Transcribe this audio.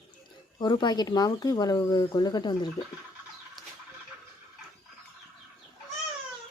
ஒரு பாக்கெட் மாவுக்கு இவ்வளவு கொழுக்கட்டை வந்திருக்கு.